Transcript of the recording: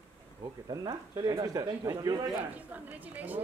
Okay, done ना? चलिए, thank you sir. Thank you. Thank you. Congratulations.